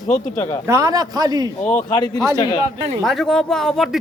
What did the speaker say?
70 টাকা। না না, খালি। ও, খাড়ি 30 টাকা। মাঝে অফার।